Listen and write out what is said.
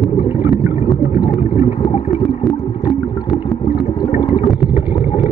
(no speech)